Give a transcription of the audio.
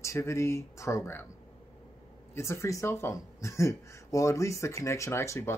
Connectivity program. It's a free cell phone. Well, at least the connection. I actually bought